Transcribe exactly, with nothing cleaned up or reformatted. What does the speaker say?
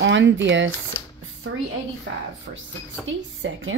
On this three eighty-five for sixty seconds.